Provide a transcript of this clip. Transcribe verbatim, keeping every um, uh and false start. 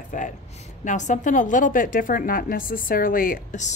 It. Now something a little bit different, not necessarily